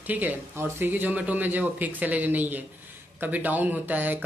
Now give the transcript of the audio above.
ठीक है। और स्विगी जोमेटो में जो है वो फिक्स सैलरी नहीं है, कभी डाउन होता है।